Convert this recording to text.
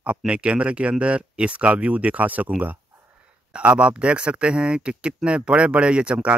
अपने कैमरे के अंदर इसका व्यू दिखा सकूँगा। अब आप देख सकते हैं कि कितने बड़े बड़े ये चमगादड़।